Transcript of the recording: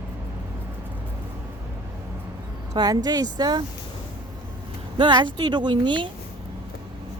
거 앉아있어? 넌 아직도 이러고 있니?